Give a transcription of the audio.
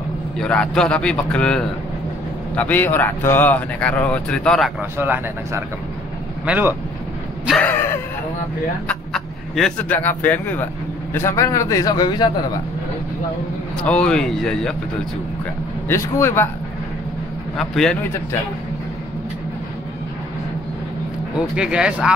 Ya ora adoh tapi pegel. Tapi ora adoh nek karo cerita ora krasa lah nek nang Sarkem. Melu. Karo Ngabean. Ya sedang Ngabean kuwi, Pak. Ya sampean ngerti iso nggawe wisata ta, Pak? Oh iya, betul juga. Ya wis kuwi, Pak. Ngabean kuwi cedhak. Oke guys.